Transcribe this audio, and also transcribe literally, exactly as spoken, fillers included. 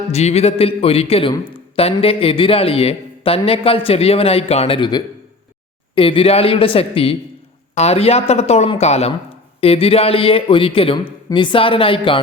ജീവിതത്തിൽ ഒരിക്കലും തന്റെ എതിരാളിയെ തന്നെക്കാൾ ചെറിയവനായി കാണരുത്. എതിരാളിയുടെ ശക്തി അറിയാത്തിടത്തോളം കാലം എതിരാളിയെ ഒരിക്കലും നിസ്സാരനായി കാണ.